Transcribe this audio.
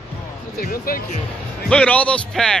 I'll take one, thank you. Look at all those packs.